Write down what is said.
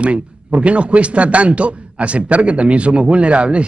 ¿Por qué nos cuesta tanto aceptar que también somos vulnerables?